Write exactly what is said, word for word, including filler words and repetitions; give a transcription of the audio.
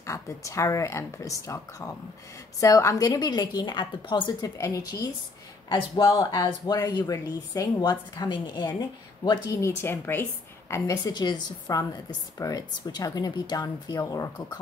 At the tarot empress dot com. So I'm going to be looking at the positive energies as well as what are you releasing, what's coming in, what do you need to embrace, and messages from the spirits, which are going to be done via oracle cards.